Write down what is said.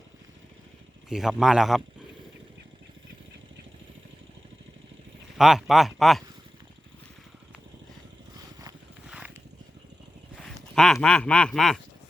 นี่ครับมาแล้วครับ ไปไปไป มามามามา